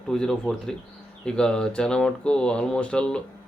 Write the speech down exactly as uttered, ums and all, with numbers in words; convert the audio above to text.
Two zero four three. ఇక చాలా మటుకు ఆల్మోస్ట్ ఆల్.